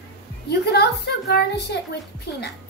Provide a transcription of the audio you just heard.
You could also garnish it with peanuts.